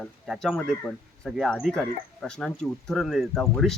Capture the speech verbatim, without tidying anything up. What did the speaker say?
त्याच्यामध्ये पण सगळे अधिकारी प्रश्नांची उत्तरं न देता वरिष्ठ.